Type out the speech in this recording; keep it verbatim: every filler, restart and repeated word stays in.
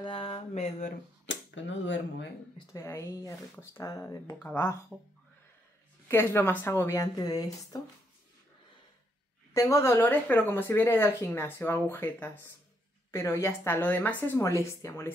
Me duermo, pero no duermo, ¿eh? Estoy ahí recostada de boca abajo. ¿Qué es lo más agobiante de esto? Tengo dolores, pero como si hubiera ido al gimnasio, agujetas. Pero ya está, lo demás es molestia, molestia.